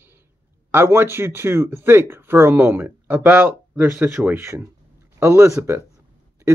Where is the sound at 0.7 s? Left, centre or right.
Right.